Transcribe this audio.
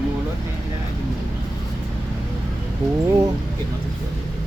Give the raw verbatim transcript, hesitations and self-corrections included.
โมรถให้ได้ โอ้ เก็บมาสวย